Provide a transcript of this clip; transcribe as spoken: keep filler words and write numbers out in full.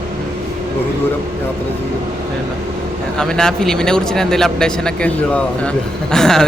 ബഹുദൂരം യാത്ര ചെയ്യും. അവൻ ആ ഫിലിമിനെ കുറിച്ചിട്ട് എന്തെങ്കിലും അപ്ഡേഷൻ ഒക്കെ? ഇല്ലടാ. ആ.